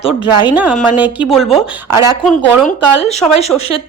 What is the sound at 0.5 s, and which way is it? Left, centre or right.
A woman's voice, centre.